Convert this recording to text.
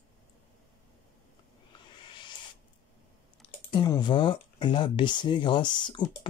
Et on va la baisser grâce au